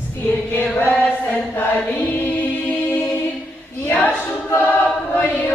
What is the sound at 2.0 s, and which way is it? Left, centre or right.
Music, left.